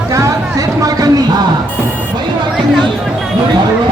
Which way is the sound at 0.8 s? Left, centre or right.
Right.